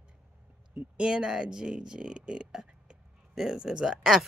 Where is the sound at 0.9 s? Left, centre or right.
Centre.